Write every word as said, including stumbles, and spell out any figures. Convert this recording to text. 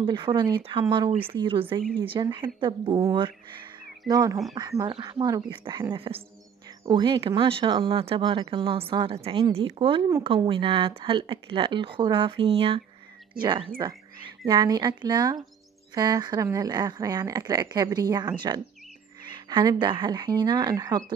بالفرن يتحمروا ويصيروا زي جنح الدبور، لونهم أحمر أحمر وبيفتح النفس. وهيك ما شاء الله تبارك الله صارت عندي كل مكونات هالأكلة الخرافية جاهزة. يعني أكلة فاخرة من الآخرة، يعني أكلة أكابرية عن جد. حنبدأ هالحين نحط.